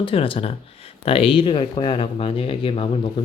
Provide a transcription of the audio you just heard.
선택을 하잖아. 나 A를 갈 거야 라고 만약에 마음을 먹으면.